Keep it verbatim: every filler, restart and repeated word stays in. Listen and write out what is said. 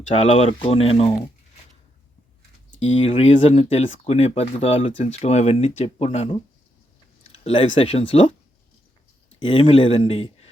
చాలా వరకు నేను ఈ రీజన్ తెలుసుకునే పద్ధతి ఆలోచించడం అవన్నీ చెప్పున్నాను లైవ్ సెషన్స్లో. ఏమీ లేదండి.